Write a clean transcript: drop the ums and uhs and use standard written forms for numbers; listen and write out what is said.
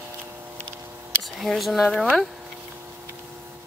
So here's another one.